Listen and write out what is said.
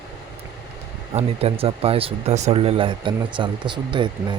आणि त्यांचा पाय सुद्धा सडलेला आहे, त्यांना चालता सुद्धा येत नाही.